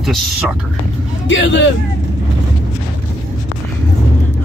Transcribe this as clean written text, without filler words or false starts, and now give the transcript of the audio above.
This sucker. Get him!